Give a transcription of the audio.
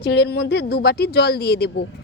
চিড়ের মধ্যে 2 বাটি জল দিয়ে দেব।